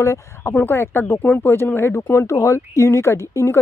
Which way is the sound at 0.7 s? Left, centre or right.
Left.